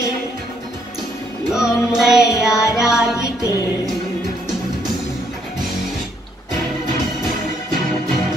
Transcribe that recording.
உம்மை ஆராதிப்பேன்.